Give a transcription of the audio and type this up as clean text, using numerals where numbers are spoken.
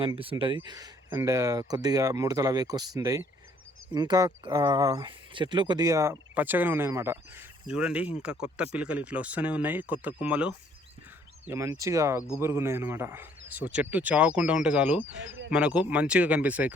కనిపిస్తుంటుంది. అండ్ కొద్దిగా ముడతలు అవి ఎక్కువ వస్తుంటాయి. ఇంకా చెట్లు కొద్దిగా పచ్చగానే ఉన్నాయన్నమాట. చూడండి, ఇంకా కొత్త పిలకలు ఇట్లా వస్తూనే ఉన్నాయి, కొత్త కొమ్మలు ఇక మంచిగా గుబురుగున్నాయి అన్నమాట. సో చెట్టు చావకుండా ఉంటే చాలు, మనకు మంచిగా కనిపిస్తాయి.